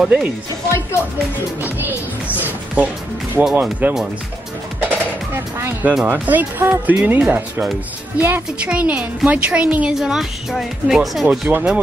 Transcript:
What, these? If I got them, it'd be these. What ones? Them ones? They're fine. They're nice. Are they purple? Do you need Astros? Yeah, for training. My training is on Astro. Makes sense. Do you want them or